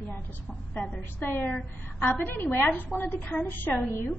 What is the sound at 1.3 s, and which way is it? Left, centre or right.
A woman's voice, left.